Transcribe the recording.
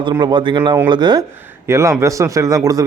பாத்ரூமில் பார்த்தீங்கன்னா உங்களுக்கு எல்லாம் வெஸ்டர்ன் ஸ்டைல் தான் கொடுத்துருக்காங்க.